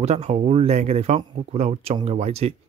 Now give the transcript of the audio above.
得好靚嘅地方，好估得好中嘅位置。